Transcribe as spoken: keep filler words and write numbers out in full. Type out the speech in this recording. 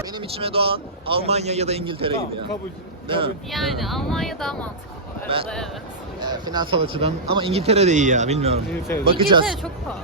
Benim içime doğan Almanya ya da İngiltere gibi ya. Kabul. Değil mi? Yani Almanya daha mantıklı bu arada, evet. E, finansal açıdan ama İngiltere de iyi ya, bilmiyorum. İngiltere. Bakacağız. İngiltere çok pahalı.